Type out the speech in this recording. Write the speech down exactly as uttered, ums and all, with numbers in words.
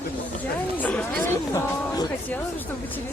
Я не знаю, но хотела, чтобы через.